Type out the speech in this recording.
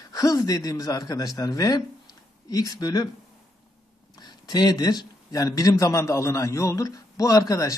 Hız dediğimiz arkadaşlar V x bölü t'dir. Yani birim zamanda alınan yoldur. Bu arkadaş.